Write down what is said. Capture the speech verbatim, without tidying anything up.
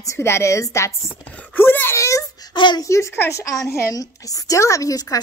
That's who that is. That's who that is. I had a huge crush on him. I still have a huge crush.